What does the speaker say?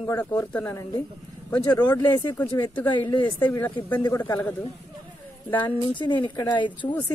కూడా కోరుతున్నానండి. కొంచెం రోడ్లు వేసి కొంచెం ఎత్తుగా ఇల్లు వేస్తే వీళ్ళకి ఇబ్బంది కూడా కలగదు. దాని నుంచి నేను ఇక్కడ ఇది చూసి.